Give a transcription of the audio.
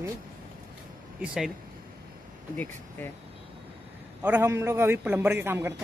इस साइड देख सकते हैं। और हम लोग अभी प्लम्बर के काम करते हैं।